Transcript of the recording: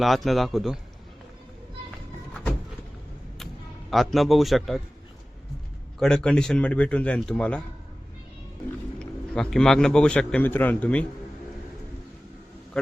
आतनं दाखवतो. आतनं बघू शकता, कडक कंडिशनमध्ये भेटून जाईल तुम्हाला. बाकी मागणं बघू शकता मित्रांनो तुम्ही.